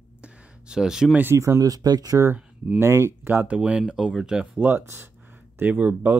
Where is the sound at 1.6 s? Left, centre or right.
Right.